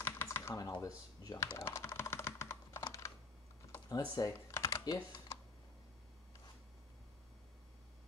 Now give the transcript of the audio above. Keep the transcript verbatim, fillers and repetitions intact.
Let's comment all this junk out. And let's say if